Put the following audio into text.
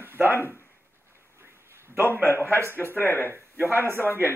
Dan dommer og herske og streve. Johannes evangelium.